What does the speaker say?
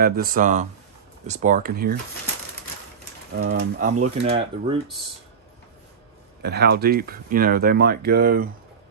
Add this bark in here. I'm looking at the roots and how deep, you know, they might go.